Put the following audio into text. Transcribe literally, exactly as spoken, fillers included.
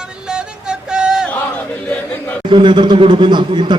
നേതൃത്വം കൊടുക്കുന്ന ഈ.